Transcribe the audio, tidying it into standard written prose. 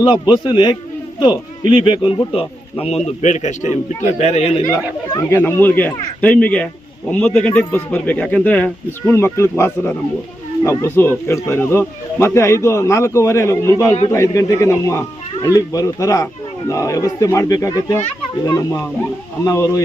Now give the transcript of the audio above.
ಎಲ್ಲ ಬಸ್ಸನ್ನು ಎತ್ತು ಇಳಿಬೇಕು ಅಂದ್ಬಿಟ್ಟು ನಮ್ಮೊಂದು ಬೇಡಿಕೆ ಅಷ್ಟೇ. ಇನ್ನು ಬಿಟ್ಟರೆ ಬೇರೆ ಏನಿಲ್ಲ ನಮಗೆ. ನಮ್ಮೂರಿಗೆ ಟೈಮಿಗೆ 9 ಗಂಟೆಗೆ ಬಸ್ ಬರಬೇಕು. ಯಾಕಂದರೆ ಈ ಸ್ಕೂಲ್ ಮಕ್ಕಳಿಗೆ ವಾಸರ ನಾವು ಬಸ್ಸು ಕೇಳ್ತಾ ಇರೋದು. ಮತ್ತು 5, 4:30 ಮುಳಬಾಗಿಲು ಬಿಟ್ಟರೆ 5 ಗಂಟೆಗೆ ನಮ್ಮ ಹಳ್ಳಿಗೆ ಬರೋ ಥರ ವ್ಯವಸ್ಥೆ ಮಾಡಬೇಕಾಗತ್ತೆ. ಇಲ್ಲ ನಮ್ಮ ಅಣ್ಣವರು.